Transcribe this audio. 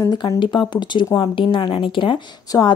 வந்து கண்டிப்பாக பிடிச்சிருக்கும் அப்படின்னு நான் நினைக்கிறேன். ஸோ.